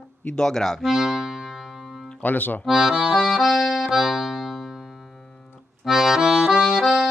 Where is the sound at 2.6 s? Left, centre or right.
Centre.